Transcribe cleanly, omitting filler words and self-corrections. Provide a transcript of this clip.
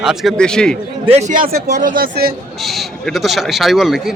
আজকে দেশি? দেশি আছে, করজ আছে। এটা তো সাইওয়াল নাকি?